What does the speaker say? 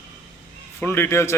Full details.